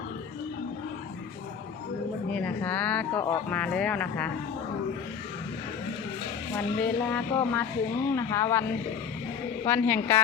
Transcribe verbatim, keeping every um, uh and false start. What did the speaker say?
นี่นะคะก็ออกมาแล้วนะคะ วันเวลาก็มาถึงนะคะ วัน วันแห่งการ